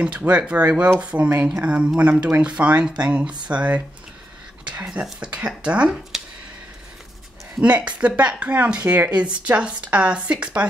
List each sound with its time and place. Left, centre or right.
0.0 s speech: centre
7.6 s speech: centre